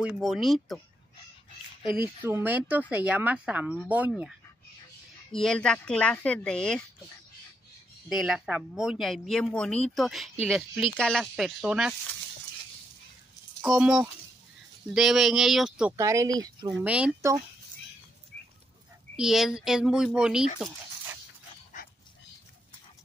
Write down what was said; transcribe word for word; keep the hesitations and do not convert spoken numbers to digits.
Muy bonito. El instrumento se llama zamboña y él da clases de esto, de la zamboña, es bien bonito y le explica a las personas cómo deben ellos tocar el instrumento y es, es muy bonito.